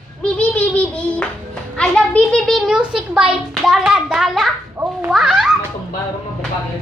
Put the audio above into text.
B B B B B. I love BBB music by Dala Dala. Oh, wow! Matumba ro mabuka.